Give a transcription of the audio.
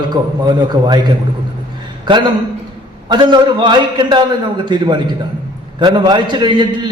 മകനോ ഒക്കെ വായിക്കാൻ കൊടുക്കുന്നത്. കാരണം അതൊന്നും അവർ വായിക്കണ്ടെന്ന് നമുക്ക് തീരുമാനിക്കുന്നതാണ്. കാരണം വായിച്ചു കഴിഞ്ഞിട്ടില്ല.